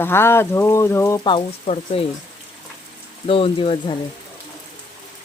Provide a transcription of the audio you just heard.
हा धो धो पाऊस पडतोय, 2 दिवस झाले.